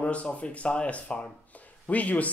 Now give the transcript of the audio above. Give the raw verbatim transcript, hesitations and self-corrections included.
Of X R S Farm. We use